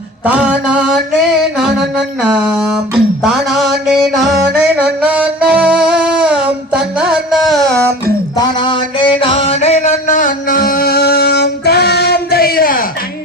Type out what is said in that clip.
தானானே நானன்னாம் தானானே நானே நன்னாம் தன்னாம் தானானே நானே நன்னாம் தாம் தையா.